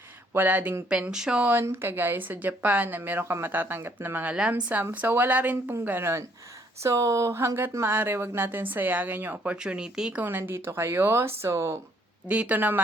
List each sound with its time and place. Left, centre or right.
0.3 s speech: right
1.4 s speech: right
6.8 s speech: right
8.4 s speech: right
10.2 s speech: right
12.3 s speech: centre